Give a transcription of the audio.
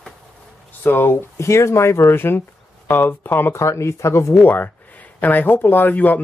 So here's my version of Paul McCartney's Tug of War. And I hope a lot of you out in